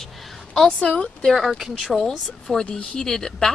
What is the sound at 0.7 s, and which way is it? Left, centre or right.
Speech, centre.